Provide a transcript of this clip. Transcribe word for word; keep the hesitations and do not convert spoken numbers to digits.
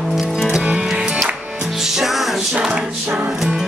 Shine, shine, shine.